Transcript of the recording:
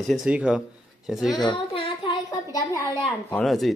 你先吃一颗，先吃一颗。我想要挑一颗比较漂亮的。好，那你自己。